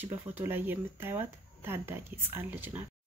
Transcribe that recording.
በፎቶ ላይ የምታዩት ታዳጊ ሕፃን ልጅ ናት።